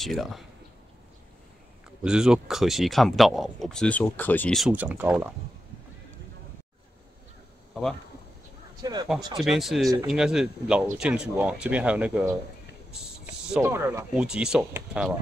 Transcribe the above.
惜了。我是说可惜看不到啊，我不是说可惜树长高了。好吧。哇，这边是应该是老建筑哦，这边还有那个兽，无极兽，看到吗？